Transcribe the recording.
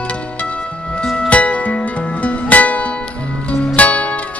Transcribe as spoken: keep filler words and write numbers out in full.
(no speech)